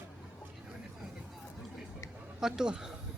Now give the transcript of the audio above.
아, 뜨거.